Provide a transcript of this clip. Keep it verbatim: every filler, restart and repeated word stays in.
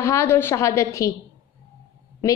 और शहादत थी।